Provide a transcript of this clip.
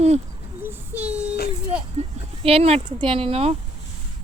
ಏನು ಮಾಡ್ತಿದ್ಯಾ ನೀನು?